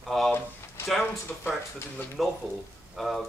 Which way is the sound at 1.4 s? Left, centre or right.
Left.